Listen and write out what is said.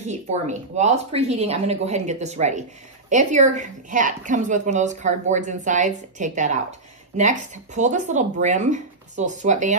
Heat for me. While it's preheating, I'm gonna go ahead and get this ready. If your hat comes with one of those cardboards inside, take that out. Next, pull this little brim, this little sweatband.